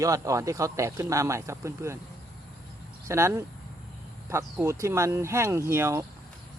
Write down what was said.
ยอดอ่อนที่เขาแตกขึ้นมาใหม่ครับเพื่อนๆ ฉะนั้น ผักกูดที่มันแห้งเหี่ยว